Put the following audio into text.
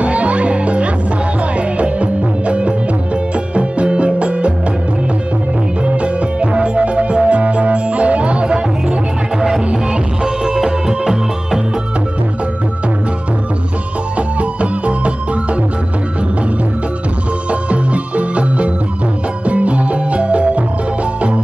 Bergoyang. Asoy. Ayo buat sini mana tadi?